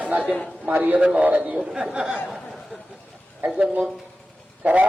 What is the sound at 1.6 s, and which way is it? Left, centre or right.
Speech, centre.